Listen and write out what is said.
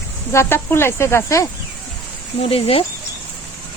যাতা ফুলাইছে গাছে মরিচে।